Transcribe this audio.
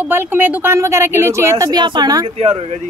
Bulk में दुकान वगैरह के लिए चाहिए तब भी आप आना। तैयार होएगा जी।